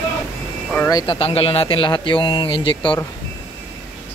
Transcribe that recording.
Alright, natanggal na natin lahat yung injector.